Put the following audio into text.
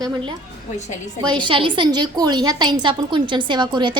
काय म्हटलं? वैशाली. वैशाली संजय कोळी ह्या ताईंचा आपण कुंचन सेवा करूया.